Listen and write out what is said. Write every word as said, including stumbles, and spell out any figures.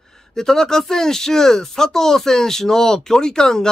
で、田中選手、佐藤選手の距離感が